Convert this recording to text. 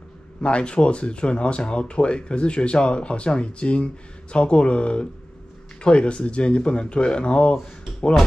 买错尺寸，然后想要退，可是学校好像已经超过了退的时间，已经不能退了。然后我老